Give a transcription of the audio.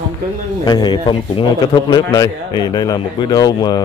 Đây thì Phong cũng kết thúc clip đây. Thì đây là một video mà.